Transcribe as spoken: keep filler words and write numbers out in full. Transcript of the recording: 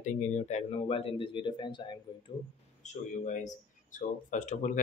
In your Tecno mobile. In this video friends, I am going to show you guys. So first of all guys,